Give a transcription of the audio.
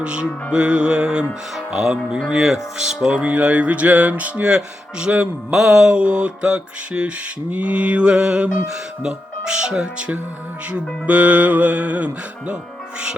byłem, a mnie wspominaj wdzięcznie, że mało tak się śniłem. No przecież byłem, no.